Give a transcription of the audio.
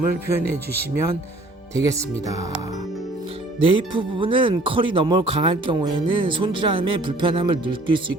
표현해 주시면 되겠습니다. nape 부분은 컬이 너무 강할 경우에는 손질함에 불편함을 느낄 수.